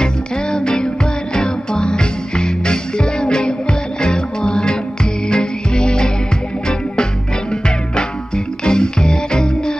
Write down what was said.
Tell me what I want. Please tell me what I want to hear. Can't get enough.